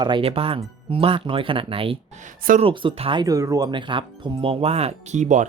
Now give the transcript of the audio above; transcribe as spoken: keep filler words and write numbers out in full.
อะไรได้บ้าง มากน้อยขนาดไหน สรุปสุดท้ายโดยรวมนะครับ ผมมองว่าคีย์บอร์ด